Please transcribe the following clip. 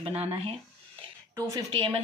बनाना है। 250 ml।